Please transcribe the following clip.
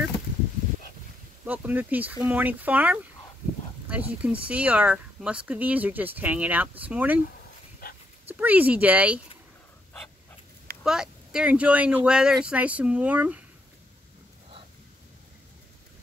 Welcome to Peaceful Morning Farm. As you can see, our Muscovies are just hanging out this morning. It's a breezy day, but they're enjoying the weather. It's nice and warm.